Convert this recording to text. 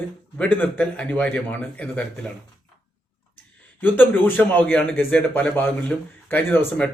വെടിനിർത്തൽ അനിവാര്യമാണ് എന്ന തരത്തിലാണ്. യുദ്ധം രൂക്ഷമാവുകയാണ് ഗസയുടെ പല ഭാഗങ്ങളിലും. കഴിഞ്ഞ ദിവസം